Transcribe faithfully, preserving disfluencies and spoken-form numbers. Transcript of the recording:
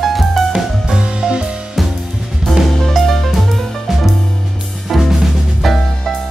(no speech)